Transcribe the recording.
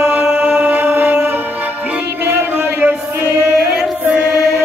Тебе мое сердце.